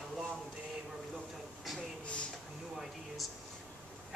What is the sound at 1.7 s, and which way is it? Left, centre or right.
Speech, centre.